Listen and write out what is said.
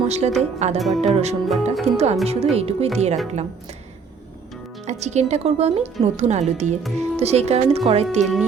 মশলা দেয়, আদা বাটা, রসুন বাটা, কিন্তু আমি শুধু এইটুকুই দিয়ে রাখলাম। আর চিকেনটা করবো আমি নতুন আলু দিয়ে, তো সেই কারণে কড়াই তেল নিয়ে।